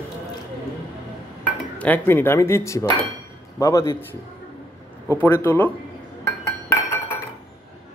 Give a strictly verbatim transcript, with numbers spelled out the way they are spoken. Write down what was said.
এক মিনিট, আমি দিচ্ছি বাবা, বাবা দিচ্ছি। ওপরে তোলো।